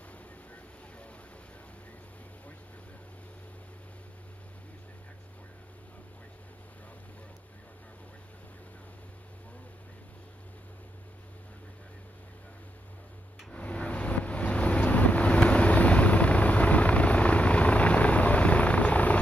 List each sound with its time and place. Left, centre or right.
13.5 s vehicle: left